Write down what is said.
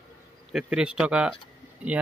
33 টকা।